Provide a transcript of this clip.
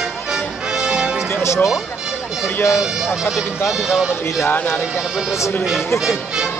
És que això ho faria al cap de 20 anys, encara I tant, ara encara me'n recordo.